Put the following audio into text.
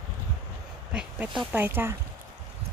ไปต่อไปจ้า